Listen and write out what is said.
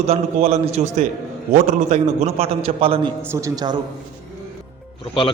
దండుకోవాలని చూస్తే ఓటర్లు తగిన గుణపాఠం చెప్పాలని సూచించారు. పురపాలక.